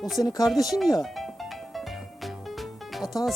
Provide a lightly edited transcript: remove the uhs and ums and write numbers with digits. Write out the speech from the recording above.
O senin kardeşin ya. Atahan.